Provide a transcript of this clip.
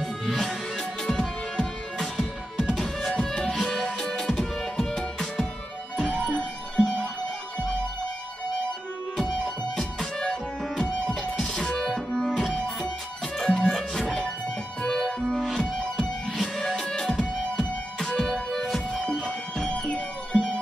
(no speech)